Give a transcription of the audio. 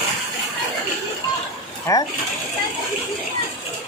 হ্যাঁ।